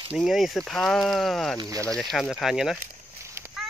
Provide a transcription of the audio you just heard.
นี่ไงสะพาน เดี๋ยวเราจะข้ามสะพานกันนะ